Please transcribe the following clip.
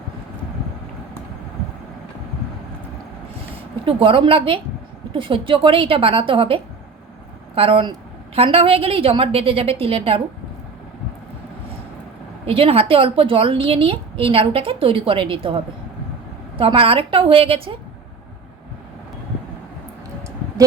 একটু গরম লাগবে, একটু সহ্য করে এটা বানাতে হবে, কারণ ঠান্ডা হয়ে গেলেই জমাট বেঁধে যাবে তিলের নাড়ু। এই জন্য হাতে অল্প জল নিয়ে নিয়ে এই নাড়ুটাকে তৈরি করে নিতে হবে। তো আমার আরেকটাও হয়ে গেছে।